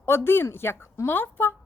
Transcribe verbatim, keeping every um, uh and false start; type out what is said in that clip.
Один як мавпа.